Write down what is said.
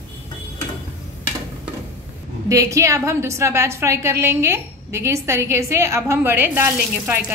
देखिए अब हम दूसरा बैच फ्राई कर लेंगे। देखिए इस तरीके से अब हम वड़े डाल लेंगे फ्राई कर।